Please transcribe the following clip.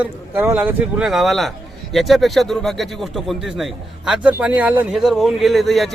करावं लागत पूर्ण गावाला, याच्यापेक्षा दुर्भाग्याची गोष्ट कोणतीच नाही. आज जर पाणी आलं आणि हे जर वाहून गेले तर याची.